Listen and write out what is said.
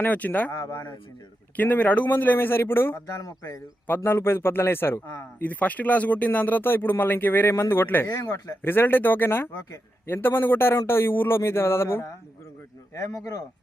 బాగానే వచ్చిందా? బాగానే వచ్చింది. కింద మీరు అడుగు మందులు ఏమేశారు ఇప్పుడు? 1435. 14 14 వేసారు. ఇది ఫస్ట్ క్లాస్ కొట్టిన దాని తర్వాత ఇప్పుడు మళ్ళీ ఇంకే వేరే మందు కొట్టలే? ఏం కొట్టలే. రిజల్ట్ అయితే ఓకేనా? ఓకే. ఎంతమంది కొట్టారు ఉంటావు ఈ ఊర్లో మీ దాదాపు? ఏ ముగ్గురు.